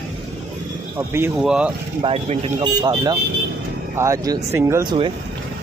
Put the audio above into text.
अभी हुआ बैडमिंटन का मुकाबला, आज सिंगल्स हुए।